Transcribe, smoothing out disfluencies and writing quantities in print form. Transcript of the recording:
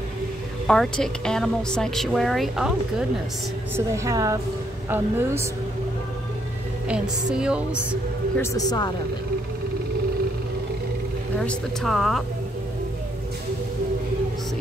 Arctic Animal Sanctuary. Oh, goodness. So they have a moose and seals. Here's the side of it. There's the top. See